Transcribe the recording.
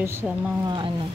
Sa mga ano.